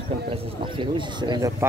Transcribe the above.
Empresas Marfiruz,